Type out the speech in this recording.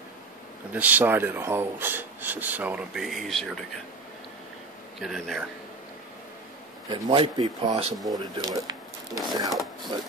On this side of the holes, so it'll be easier to get in there. It might be possible to do it without, but